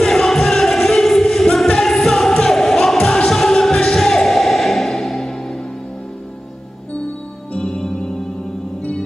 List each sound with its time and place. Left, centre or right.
0.0 s music: centre
7.5 s music: centre